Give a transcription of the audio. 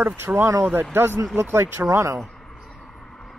Of Toronto that doesn't look like Toronto.